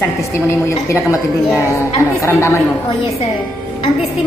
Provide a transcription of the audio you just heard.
Isang testimony mo yung pinakamatinding Yes. karamdaman mo. Oh, yes, sir. Ang testimony.